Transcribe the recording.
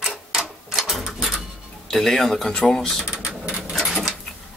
Delay on the controllers.